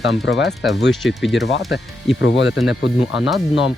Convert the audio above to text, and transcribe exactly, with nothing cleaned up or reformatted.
Там провести, вище підірвати і проводити не по дну, а над дном.